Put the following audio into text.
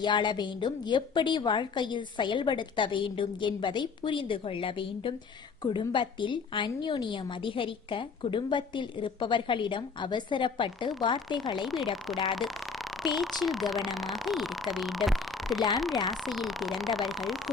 கையாள வேண்டும், எப்படி வாழ்க்கையில் செயல்படுத்த வேண்டும் என்பதை புரிந்து கொள்ள வேண்டும். குடும்பத்தில் அந்யோன்யம் அதிகரிக்க குடும்பத்தில் இருப்பவர்களிடம் அவசரப்பட்டு வார்த்தைகளை விடக்கூடாது. பேச்சில் கவனமாக இருக்க வேண்டும். துலாம் ராசியில் பிறந்தவர்கள்.